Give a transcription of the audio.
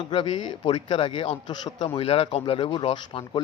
Sonography পরীক্ষার আগে অন্তঃসত্ত্বা মহিলারা কমলালেবুর রস পান করলে।